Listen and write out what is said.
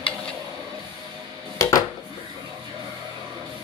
(no speech)